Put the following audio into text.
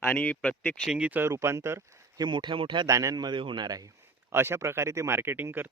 आणि प्रत्येक शेंगीचं रूपांतर हे मोठ्या मोठ्या दाण्यांमध्ये होणार आहे. अशा प्रकारे ते मार्केटिंग करतात.